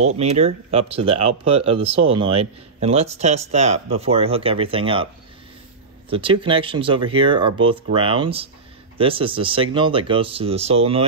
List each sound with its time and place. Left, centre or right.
0.0 s speech: right
6.0 s speech: centre